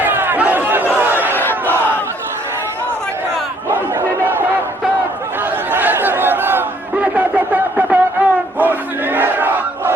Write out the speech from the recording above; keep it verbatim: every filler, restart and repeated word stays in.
মুসলিমের রক্ত বৃথা যেতে দেব না।